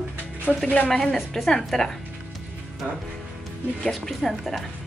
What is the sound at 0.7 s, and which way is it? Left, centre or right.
Speech, left.